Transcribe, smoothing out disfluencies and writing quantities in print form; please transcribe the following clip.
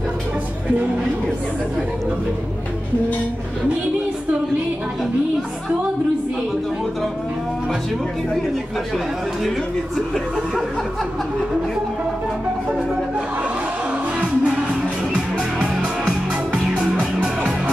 Не имей 100 рублей, а имей 100 друзей. Потом утром, почему кефир не кушаете, не любите?